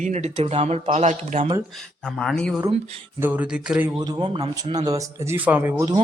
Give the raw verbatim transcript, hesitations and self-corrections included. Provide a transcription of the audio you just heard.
வீணடித்து விடாமல், பாழாக்கி விடாமல் நாம் அனைவரும் இந்த ஒரு திக்கரை ஓதுவோம். நாம் சொன்ன அந்த வசீஃபாவை ஓதுவோம்.